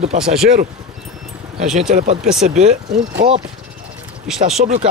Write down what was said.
Do passageiro, a gente pode perceber um copo que está sobre o carro.